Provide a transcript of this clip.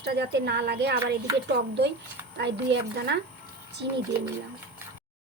যাতে না লাগে, আবার এদিকে টক দই, তাই দুই এক দানা চিনি দিয়ে নিলাম।